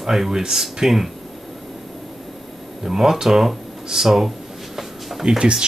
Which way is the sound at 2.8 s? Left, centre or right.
Centre.